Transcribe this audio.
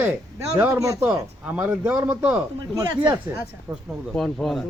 দেওয়ার মতো, আমার দেওয়ার মতো তোমার কি আছে? প্রশ্ন কনফার্ম।